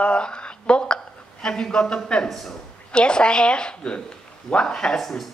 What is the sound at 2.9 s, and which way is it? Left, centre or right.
A man's voice, left.